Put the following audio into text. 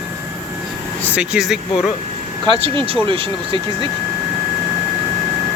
8'lik boru. Kaç inç oluyor şimdi bu 8'lik?